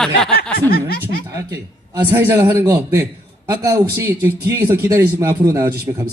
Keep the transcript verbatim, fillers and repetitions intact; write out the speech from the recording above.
노래 춤을 처음부터 할게요. 아, 사회자가 하는 거. 네. 아까 혹시 저 뒤에서 기다리시면 앞으로 나와주시면 감사합니다.